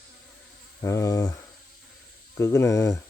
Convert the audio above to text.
그거는.